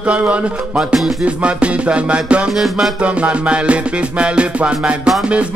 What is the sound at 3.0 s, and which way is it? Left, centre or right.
Music, right.